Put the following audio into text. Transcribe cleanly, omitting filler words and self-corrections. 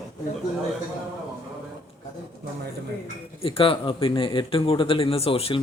നന്നായിട്ടുണ്ട്. ഇക്ക, പിന്നെ ഏറ്റവും കൂടുതൽ ഇന്ന് സോഷ്യൽ